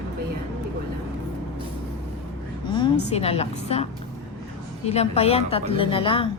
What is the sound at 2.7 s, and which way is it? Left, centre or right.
A woman's voice, centre.